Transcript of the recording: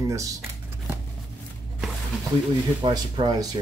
This completely hit by surprise here.